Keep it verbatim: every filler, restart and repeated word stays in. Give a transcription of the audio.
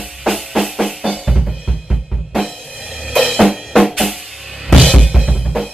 (no speech)